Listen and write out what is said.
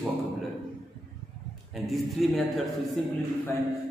Vocabulary. And these three methods we simply define.